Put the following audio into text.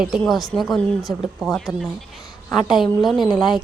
Lighting వస్తున్నాయి, కొంచెం సేపటికి పోతున్నాయి. ఆ టైంలో నేను ఇలా.